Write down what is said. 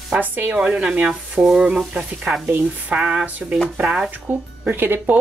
Passei óleo na minha forma pra ficar bem fácil, bem prático, porque depois